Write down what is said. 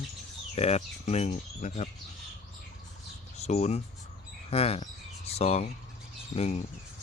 81นะครับ 0521